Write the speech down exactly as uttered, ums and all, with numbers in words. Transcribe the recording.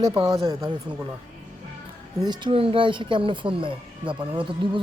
পাওয়া যায় দামি ফোনগুলো। স্টুডেন্টরা এসে কেমনে ফোন নেয় জাপানে? ওরা তো দুই বছর।